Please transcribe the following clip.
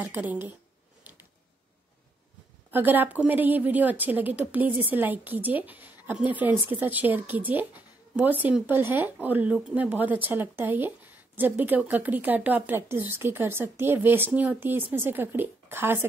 करेंगे। अगर आपको मेरे ये वीडियो अच्छे लगे तो प्लीज़ इसे लाइक कीजिए, अपने फ्रेंड्स के साथ शेयर कीजिए। बहुत सिंपल है और लुक में बहुत अच्छा लगता है ये। जब भी ककड़ी काटो आप प्रैक्टिस उसकी कर सकती है, वेस्ट नहीं होती है, इसमें से ककड़ी खा सकती।